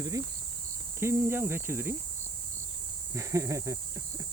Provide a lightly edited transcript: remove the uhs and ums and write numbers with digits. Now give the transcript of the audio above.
김장 배추들이.